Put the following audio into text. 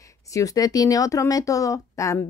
Si usted tiene otro método, también.